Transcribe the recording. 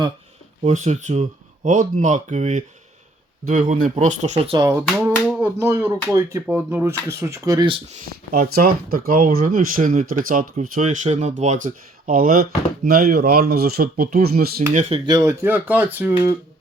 Ось оцю. Однакові двигуни. Просто що ця одною рукою, типу одну ручки сучкоріз, а ця така вже, ну і шиною 30-кою, в цієї шина 20. Але нею реально за счет потужності нефиг делать і акацію.